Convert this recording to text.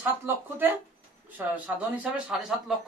7 লক্ষতে সাধন হিসাবে 7.5 লক্ষ।